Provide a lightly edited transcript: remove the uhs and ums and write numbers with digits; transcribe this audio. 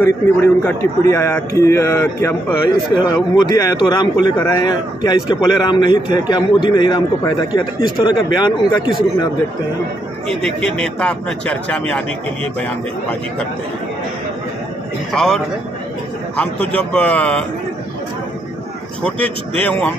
इतनी बड़ी उनका टिप्पणी आया कि क्या मोदी आए तो राम को लेकर आए हैं, क्या इसके पहले राम नहीं थे, क्या मोदी ने ही राम को पैदा किया था? इस तरह का बयान उनका किस रूप में आप देखते हैं? ये देखिए, नेता अपना चर्चा में आने के लिए बयानबाजी करते हैं और हम तो जब छोटे दे हूँ, हम।